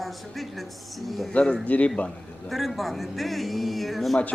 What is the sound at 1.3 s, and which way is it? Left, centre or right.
Speech, centre.